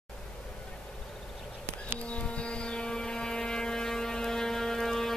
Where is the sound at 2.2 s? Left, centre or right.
Left.